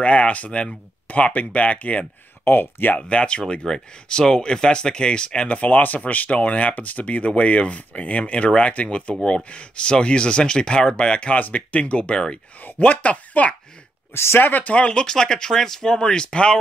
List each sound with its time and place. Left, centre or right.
0.0 s speech: left
1.0 s speech: left
3.0 s speech: left
3.6 s speech: left
5.7 s speech: left
6.3 s speech: left
11.3 s speech: left
11.7 s speech: left
12.7 s speech: left
14.7 s speech: left
15.1 s speech: left